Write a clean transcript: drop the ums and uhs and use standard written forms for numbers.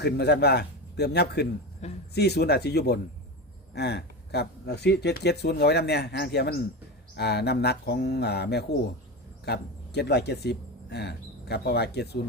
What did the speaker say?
ขึ้นมาสั่นว่า เติมยับขึ้น 40อาจสิอยู่บน ครับแล้ว4 770ก็ไว้นำเนี่ยหางเทียมัน น้ำหนักของแม่คู่ครับ770ครับเพราะว่า70